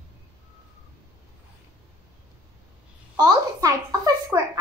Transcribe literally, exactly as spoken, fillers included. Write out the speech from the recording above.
All the sides of a square.